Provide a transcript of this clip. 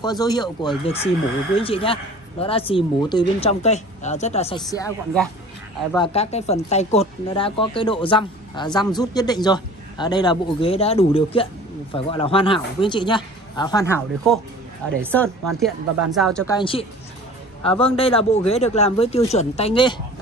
Có dấu hiệu của việc xì mủ quý anh chị nhé. Nó đã xì mủ từ bên trong cây, rất là sạch sẽ gọn gàng. Và các cái phần tay cột nó đã có cái độ răm rút nhất định rồi. Đây là bộ ghế đã đủ điều kiện, phải gọi là hoàn hảo quý anh chị nhé. Hoàn hảo để khô, để sơn hoàn thiện và bàn giao cho các anh chị. Vâng, đây là bộ ghế được làm với tiêu chuẩn tay nghề.